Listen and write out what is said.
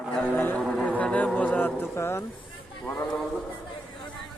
এখানে মোজার দোকান।